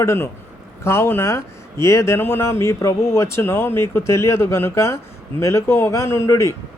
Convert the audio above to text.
కావున ఏ దినమున మీ ప్రభువు వచ్చునో మీకు తెలియదు గనుక మెలకువగా నుండుడి.